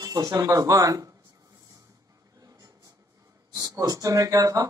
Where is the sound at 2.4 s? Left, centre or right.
Right.